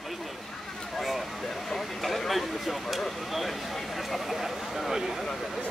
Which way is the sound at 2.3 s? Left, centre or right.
Centre.